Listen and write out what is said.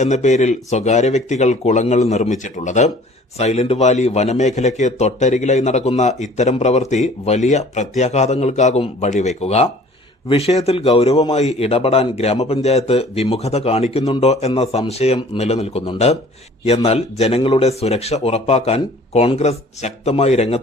എന്ന പേരിൽ സ്വകാര്യ വ്യക്തികൾ കുളങ്ങൾ നിർമ്മിച്ചിട്ടുള്ളത്. സൈലന്റ് വാലി വനമേഖലയ്ക്ക് തൊട്ടരികിലായി നടക്കുന്ന ഇത്തരം പ്രവൃത്തി വലിയ പ്രത്യാഘാതങ്ങൾക്കാകും വഴിവെക്കുക. വിഷയത്തിൽ ഗൗരവമായി ഇടപെടാൻ ഗ്രാമപഞ്ചായത്ത് വിമുഖത കാണിക്കുന്നുണ്ടോ എന്ന സംശയം നിലനിൽക്കുന്നുണ്ട്. എന്നാൽ ജനങ്ങളുടെ സുരക്ഷ ഉറപ്പാക്കാൻ കോൺഗ്രസ് ശക്തമായി രംഗത്ത്.